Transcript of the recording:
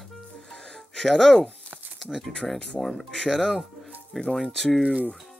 Shadow. And to transform Shadow, you're going to